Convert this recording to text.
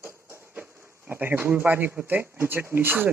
आता हे गूळ बारीक होते आणि चटणी शिजून.